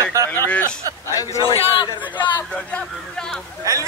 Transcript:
Elvish.